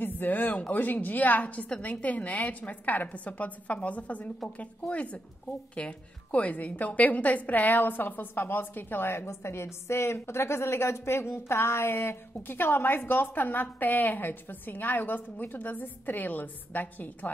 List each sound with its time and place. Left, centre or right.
0.0 s a woman's voice: left
6.4 s a woman's voice: left
13.4 s a woman's voice: left